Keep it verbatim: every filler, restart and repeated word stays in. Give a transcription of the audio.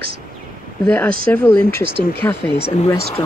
There are several interesting cafes and restaurants.